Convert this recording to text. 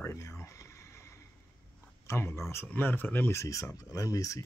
Right now. I'm a lost. Matter of fact, let me see something. Let me see.